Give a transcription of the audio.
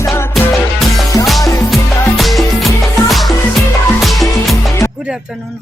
Good afternoon.